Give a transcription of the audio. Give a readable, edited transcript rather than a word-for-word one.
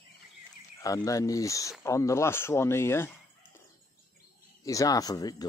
And then he's on the last one here, is half of it done.